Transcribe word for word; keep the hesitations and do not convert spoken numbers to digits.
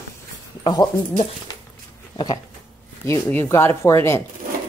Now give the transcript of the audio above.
Okay. You, you've got to pour it in.